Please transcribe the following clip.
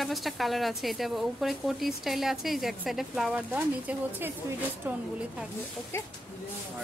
পাঁচটা কালার আছে। এটা উপরে কোটি স্টাইলে আছে, এই যে এক সাইডে ফ্লাওয়ার দেওয়া, নিচে হচ্ছে 3D স্টোনগুলি থাকবে। ওকে।